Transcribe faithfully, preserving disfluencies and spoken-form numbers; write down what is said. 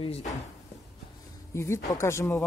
И, и вид покажем мы вам.